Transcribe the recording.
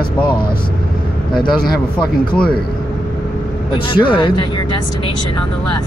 Boss that doesn't have a fucking clue. That should. At your destination on the left.